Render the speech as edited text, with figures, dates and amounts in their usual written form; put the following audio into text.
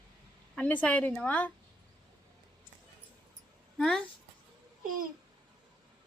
అన్ని సైరినవా?